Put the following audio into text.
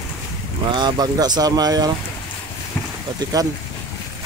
Mabangga sa may ano, patikan.